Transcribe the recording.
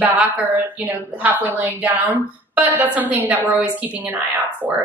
Back or, you know, halfway laying down. But that's something that we're always keeping an eye out for.